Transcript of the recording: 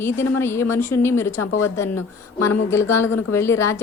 ఈ దినమున ఏ మనుషుణ్ణి మీరు చంపవద్దనెను. మనము గిల్గాలునకు వెళ్ళి రాజ్య.